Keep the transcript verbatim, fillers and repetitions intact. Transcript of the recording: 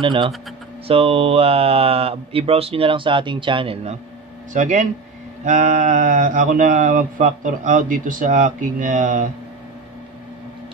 No? So, uh, i-browse nyo na lang sa ating channel, no? So, again, uh, ako na mag-factor out dito sa aking uh,